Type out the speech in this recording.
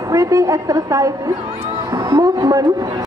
Breathing exercises, movement.